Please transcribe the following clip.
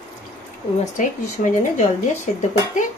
এই মাছটাকে কিছু সময়ের জন্য জল দিয়ে সেদ্ধ করতে।